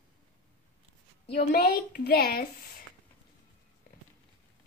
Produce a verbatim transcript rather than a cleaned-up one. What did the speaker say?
You make this.